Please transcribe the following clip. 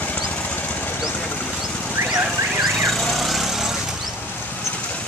(no speech)